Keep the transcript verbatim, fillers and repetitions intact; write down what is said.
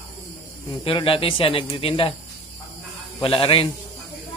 Hmm, pero dati siya nagtitinda. Wala rin.